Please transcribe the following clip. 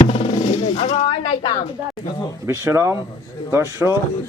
বিশ্বরম তস্য।